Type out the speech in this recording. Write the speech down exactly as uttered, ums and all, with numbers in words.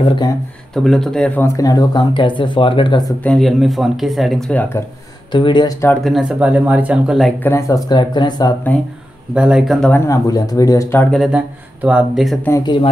Network हैं तो Bluetooth earphones के नेटवर्क हम कैसे फॉरवर्ड कर सकते हैं रियलमी फ़ोन की सेटिंग्स पे जाकर। तो वीडियो स्टार्ट करने से पहले हमारे चैनल को लाइक करें, सब्सक्राइब करें, साथ में ही बेल आइकन दबाना ना भूलें। तो वीडियो स्टार्ट कर लेते हैं। तो आप देख सकते हैं कि।